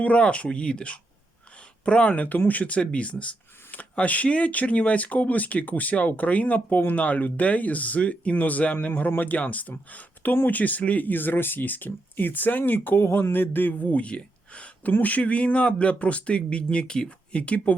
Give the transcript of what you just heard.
Рашу їдеш? Правильно, тому що це бізнес. А ще Чернівецька область, як уся Україна, повна людей з іноземним громадянством, в тому числі і з російським. І це нікого не дивує, тому що війна для простих бідняків, які